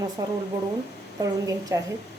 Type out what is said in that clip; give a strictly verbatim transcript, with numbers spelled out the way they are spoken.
असा रोल बुडवून तळून घ्यायचे आहेत.